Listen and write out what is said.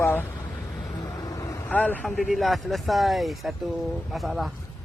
Alhamdulillah, selesai satu masalah.